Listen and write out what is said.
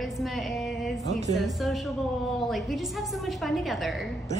Charisma is. He's so sociable. Like, we just have so much fun together.